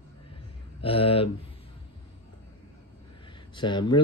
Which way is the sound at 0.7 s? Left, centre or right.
Centre.